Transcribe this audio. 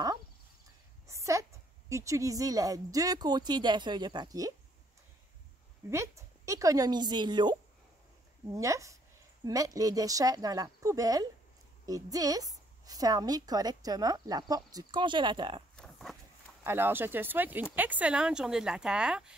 7. Utiliser les deux côtés des feuilles de papier. 8. Économiser l'eau. 9. Mettre les déchets dans la poubelle. Et 10. Fermer correctement la porte du congélateur. Alors, je te souhaite une excellente journée de la Terre.